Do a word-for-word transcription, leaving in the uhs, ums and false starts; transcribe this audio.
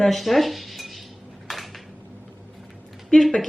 Arkadaşlar, bir paket.